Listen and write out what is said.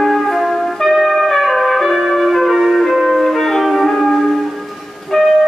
(no speech)